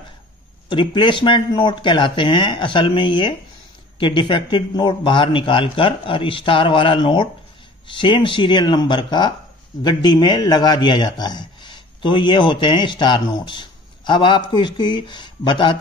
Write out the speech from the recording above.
Replacement note कहलाते हैं। असल में ये कि डिफेक्टेड नोट बाहर निकालकर और स्टार वाला note same serial number का गड्डी में लगा दिया जाता है। तो ये होते हैं स्टार नोट्स। अब आपको इसकी बताते।